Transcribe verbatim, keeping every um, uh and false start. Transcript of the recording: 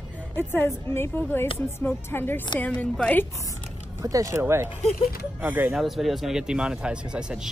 It says maple glaze and smoked tender salmon bites. Put that shit away. Oh great, now this video is gonna get demonetized because I said shit.